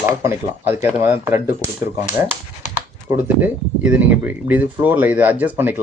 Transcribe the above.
Lock பண்ணிக்கலாம். அதுக்கேற்ற மாதிரி தான் த்ரெட்டு கொடுத்துருக்காங்க. கொடுத்துட்டு இது நீங்கள் இப்படி இது ஃப்ளோரில் இது அட்ஜஸ்ட் பண்ணிக்கலாம்.